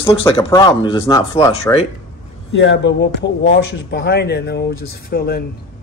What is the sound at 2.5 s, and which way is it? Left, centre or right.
Speech, left.